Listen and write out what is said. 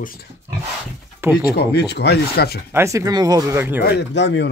Mićko, Mićko, hajde iskače. Aj sipi mu vodu da gnjuri. Ajde, daj mi ono.